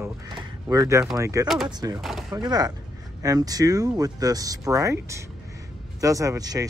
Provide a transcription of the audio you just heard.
We're definitely good. Oh, that's new. Look at that. M2 with the Sprite. Does have a chase.